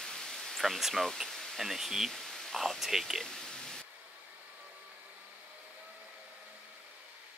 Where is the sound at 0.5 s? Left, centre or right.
Centre.